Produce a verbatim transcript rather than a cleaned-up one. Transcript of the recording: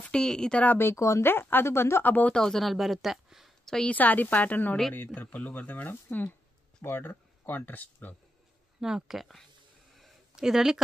ಈ ಥರ ಬೇಕು ಅಂದರೆ ಅದು ಬಂದು ಅಬೌವ್ ತೌಸಂಡಲ್ಲಿ ಬರುತ್ತೆ. ಸೊ ಈ ಸ್ಯಾರಿ ಪ್ಯಾಟರ್ನ್ ನೋಡಿ. ನೋಡಿ, ಈ ಥರ ಪಲ್ಲು ಬರುತ್ತೆ madam. ಹ್ಞೂ. Border, contrast blouse. Okay, ಇದರಲ್ಲಿ.